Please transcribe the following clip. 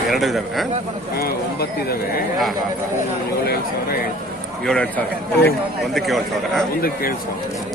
ಎರಡು ಇದಾವೆ. 9 ಇದಾವೆ. 7-7 ಸಾವಿರ ಹೇಳ್ತಾರೆ. 7-7 ಸಾವಿರ. ಒಂದಕ್ಕೆ 7,000. ಒಂದಕ್ಕೆ 7,000.